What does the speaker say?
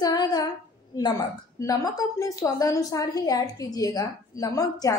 जाएगा नमक। नमक अपने स्वादानुसार ही ऐड कीजिएगा। नमक ज़्यादा।